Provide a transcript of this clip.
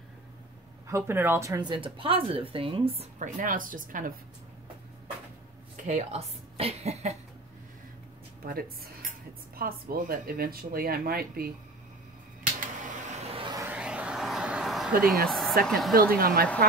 Hoping it all turns into positive things. Right now it's just kind of chaos. But it's possible that eventually I might be putting a second building on my property.